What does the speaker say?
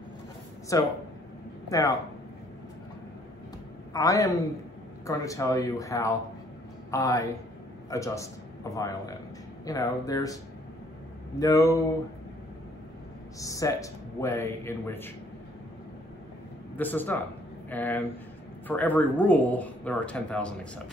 So now I am going to tell you how I adjust a violin. You know, there's no set way in which this is done. And for every rule, there are 10,000 exceptions.